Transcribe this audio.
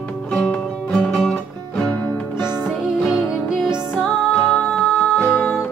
Sing a new song.